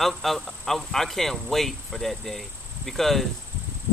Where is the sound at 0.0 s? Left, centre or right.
Centre.